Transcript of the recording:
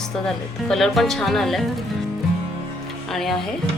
मस्त झाले, कलर पण छान आलाय आणि आहे.